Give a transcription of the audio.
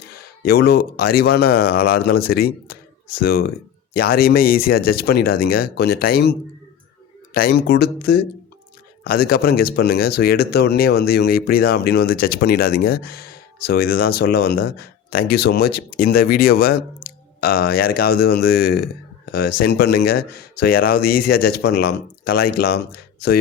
எவ்வளோ அறிவான ஆளாக இருந்தாலும் சரி, ஸோ யாரையுமே ஈஸியாக ஜட்ஜ் பண்ணிடாதீங்க. கொஞ்சம் டைம் கொடுத்து அதுக்கப்புறம் கெஸ் பண்ணுங்கள். ஸோ எடுத்த உடனே வந்து இவங்க இப்படி தான் அப்படின்னு வந்து ஜட்ஜ் பண்ணிடாதீங்க. ஸோ இதுதான் சொல்ல வந்தேன். Thank you so much. இந்த வீடியோவை யாருக்காவது வந்து சென்ட் பண்ணுங்கள். ஸோ யாராவது ஈஸியாக ஜட்ஜ் பண்ணலாம், கலாய்க்கலாம். ஸோ.